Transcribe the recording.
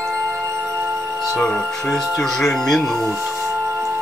46 уже минут.